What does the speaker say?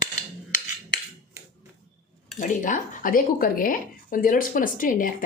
ನೋಡಿ, ಈಗ ಅದೇ ಕುಕ್ಕರ್ಗೆ 1-2 ಸ್ಪೂನಷ್ಟು ಎಣ್ಣೆ ಹಾಕ್ತಾ.